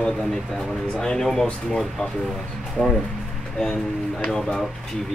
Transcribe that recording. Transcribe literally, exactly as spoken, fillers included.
What that make that one is. I know most more of the popular ones. Oh yeah. And I know about P V.